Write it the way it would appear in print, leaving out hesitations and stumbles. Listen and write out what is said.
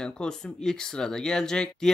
Kostüm ilk sırada gelecek. Diğer